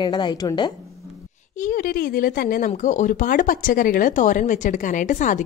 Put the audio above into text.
വേണ്ടതായിട്ടുണ്ട്. ഈ ഒരു രീതിയിൽ തന്നെ നമുക്ക് ഒരുപാട് പച്ചക്കറികൾ തോരൻ വെച്ചെടുക്കാനായിട്ട് സാധിക്കും.